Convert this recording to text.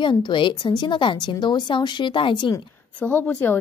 怨怼，曾经的感情都消失殆尽。此后不久。